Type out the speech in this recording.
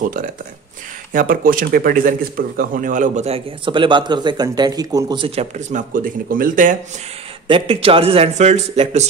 होता रहता है। यहाँ पर question paper design किस प्रकार का होने वाला है वो बताया गया है। सबसे पहले बात करते हैं कंटेंट की, कौन कौन से चैप्टर्स में आपको देखने को मिलते हैं। Electric charges and fields,